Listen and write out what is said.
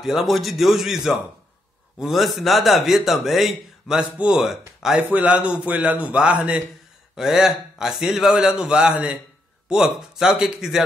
Pelo amor de Deus, juizão. Um lance nada a ver também, mas pô, aí foi lá no VAR, né? É, assim ele vai olhar no VAR, né? Pô, sabe o que que fizeram?